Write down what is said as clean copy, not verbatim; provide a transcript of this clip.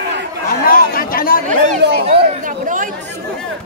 Ana, ana,